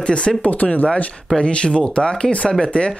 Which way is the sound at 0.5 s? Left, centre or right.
Left.